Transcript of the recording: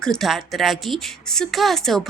ಕೃತಾರ್ಥರಾಗಿ ಸುಖ.